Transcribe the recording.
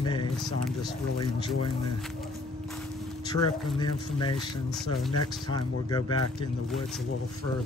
Me, so I'm just really enjoying the trip and the information. So next time we'll go back in the woods a little further.